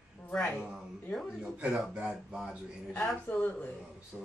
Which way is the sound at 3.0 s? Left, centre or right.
Left.